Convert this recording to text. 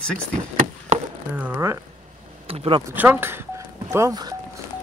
60. Alright, open up the trunk. Boom.